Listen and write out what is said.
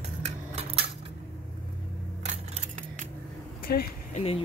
Okay, and then you